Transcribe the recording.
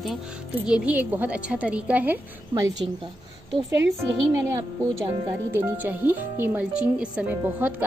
हैं। तो ये भी एक बहुत अच्छा तरीका है मल्चिंग का। तो फ्रेंड्स, यही मैंने आपको जानकारी देनी चाहिए कि मल्चिंग इस समय बहुत।